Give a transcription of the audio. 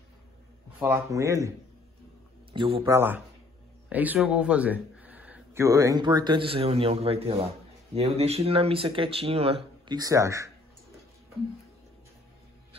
Vou falar com ele e eu vou pra lá. É isso que eu vou fazer. Porque é importante essa reunião que vai ter lá. E aí eu deixo ele na missa quietinho lá. O que que você acha?